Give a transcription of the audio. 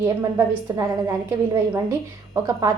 ఏం అనుభవిస్తున్నారనే దానికి విలువ ఇవ్వండి. ఒక